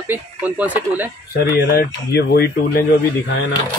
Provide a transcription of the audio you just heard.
कौन कौन से टूल है? सर ये रहा, ये वही टूल हैं जो अभी दिखाए ना आपको।